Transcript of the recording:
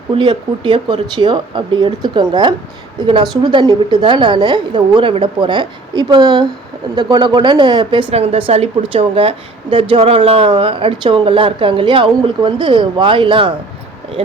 புளியை கூட்டியோ குறைச்சியோ அப்படி எடுத்துக்கோங்க. இதுக்கு நான் சுடு தண்ணி விட்டு தான் நான் இதை ஊற விட போகிறேன். இப்போ இந்த கொன கொனன்னு பேசுகிறாங்க, இந்த சளி பிடிச்சவங்க, இந்த ஜுரம்லாம் அடித்தவங்கெல்லாம் இருக்காங்க இல்லையா, அவங்களுக்கு வந்து வாயெல்லாம்.